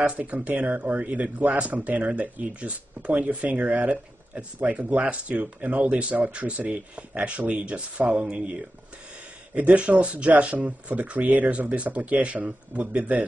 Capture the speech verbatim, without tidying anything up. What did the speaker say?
Plastic container or either glass container that you just point your finger at it. It's like a glass tube, and all this electricity actually just following you. Additional suggestion for the creators of this application would be this.